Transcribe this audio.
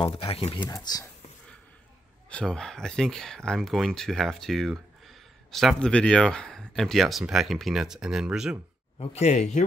All the packing peanuts. So I think I'm going to have to stop the video, empty out some packing peanuts, and then resume. Okay, here.